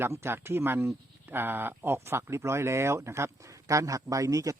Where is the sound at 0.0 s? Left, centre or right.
Right.